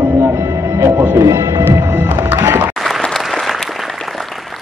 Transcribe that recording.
Imaginar es posible.